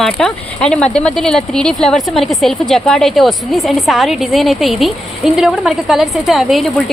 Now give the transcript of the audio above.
And మధ్య మధ్యలో ఇలా 3D flowers మనకి సెల్ఫ్ జకార్డ్ అయితే వస్తుంది. And sorry design అయితే ఇది. ఇందులో కూడా మనకి కలర్స్ అయితే అవైలబిలిటీ.